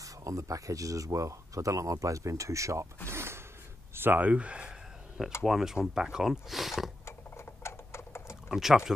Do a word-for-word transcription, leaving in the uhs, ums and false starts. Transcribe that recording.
On the back edges as well, so I don't like my blades being too sharp. So let's wind this one back on. I'm chuffed with